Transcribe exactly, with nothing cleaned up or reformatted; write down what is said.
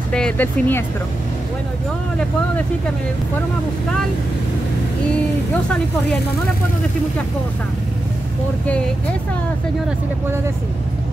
De, del siniestro. Bueno, yo le puedo decir que me fueron a buscar y yo salí corriendo. No le puedo decir muchas cosas, porque esa señora sí le puede decir.